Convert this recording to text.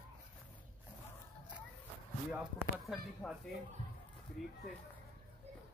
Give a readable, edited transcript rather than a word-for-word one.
ये आपको पत्थर दिखाते हैं करीब से।